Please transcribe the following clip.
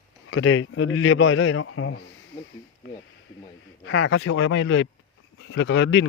ก็ได้เรียบร้อยเลยเนาะ อ๋อ มันสิยอดสิใหม่สิ ฮากเขาสิออกมาเรื่อย แล้วก็ดิน